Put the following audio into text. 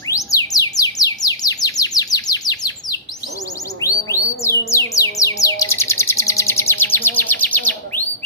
(no speech)